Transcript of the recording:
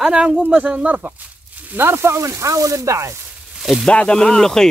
أنا هنقوم مثلا نرفع ونحاول نبعد. تبعدها من الملوخية.